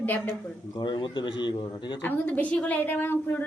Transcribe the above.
ড্যাব ড্যাব করে। ঘরের মধ্যে বেশি ইয়ে করো না, ঠিক আছে? আমি কিন্তু বেশি করে এটা মানে খুলে।